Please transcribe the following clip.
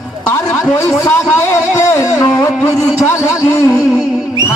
আর বৈশাখেতে নদীর জল কি।